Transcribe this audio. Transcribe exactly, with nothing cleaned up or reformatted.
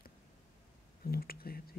Wnuczka Jadwigi.